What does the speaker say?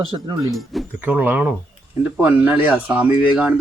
വർഷത്തിനുള്ളിൽ. ഇതൊക്കെ ഉള്ളതാണോ? എന്റെ പൊന്നളിയാ, സ്വാമി വിവേകാനന്ദ.